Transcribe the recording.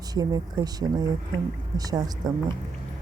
Yemek kaşığına yakın nişastamı.